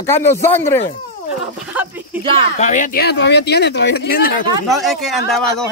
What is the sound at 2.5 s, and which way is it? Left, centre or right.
Speech, left.